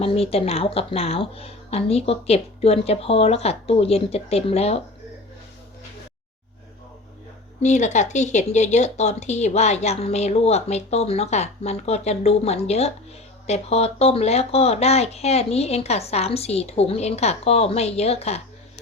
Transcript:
มันมีแต่หนาวกับหนาว อันนี้ก็เก็บจวนจะพอแล้วค่ะ ตู้เย็นจะเต็มแล้ว นี่แหละค่ะที่เห็นเยอะๆตอนที่ว่ายังไม่ลวกไม่ต้มเนาะค่ะ มันก็จะดูเหมือนเยอะ แต่พอต้มแล้วก็ได้แค่นี้เองค่ะ3-4ถุงเองค่ะ ก็ไม่เยอะค่ะ